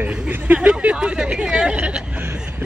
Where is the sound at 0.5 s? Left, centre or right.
Centre.